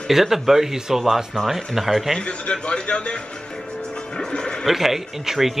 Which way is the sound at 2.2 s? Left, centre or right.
Left.